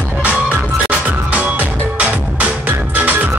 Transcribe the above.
(no speech)